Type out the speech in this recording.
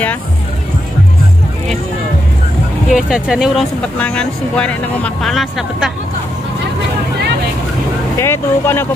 Ya. Iki wis jajane urung sempet mangan, sing enek nang omah panas ra betah. Oke, tuh kono.